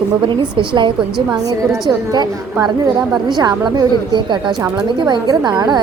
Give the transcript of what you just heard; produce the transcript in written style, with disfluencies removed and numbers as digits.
കുംഭഭരണി സ്പെഷ്യലായ കൊഞ്ചു മാങ്ങയെക്കുറിച്ചൊക്കെ പറഞ്ഞു തരാൻ പറഞ്ഞ് ശ്യാമളമ്മ ഇവിടെ ഇരുത്തിയേക്കാം കേട്ടോ. ശ്യാമളമ്മയ്ക്ക് ഭയങ്കര നാണമാണ്.